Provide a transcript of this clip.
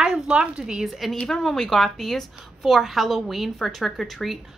I loved these, and even when we got these for Halloween for trick or treat,